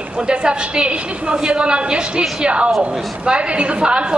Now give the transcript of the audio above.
Und deshalb stehe ich nicht nur hier, sondern ihr steht hier auch, weil wir diese Verantwortung